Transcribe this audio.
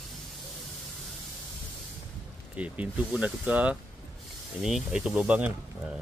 Okey, pintu pun dah tukar. Ini itu berlubang kan.